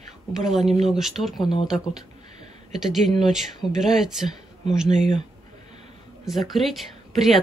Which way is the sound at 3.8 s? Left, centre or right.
Centre.